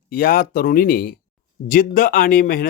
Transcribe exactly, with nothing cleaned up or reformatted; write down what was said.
या तरुणीने जिद्द आणि मेहनत.